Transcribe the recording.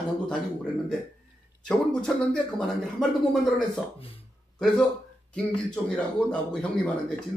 한양도 다니고 그랬는데 저분 붙였는데 그만한 게 한 마리도 못 만들어냈어. 그래서 김길종이라고 나보고 형님 하는데.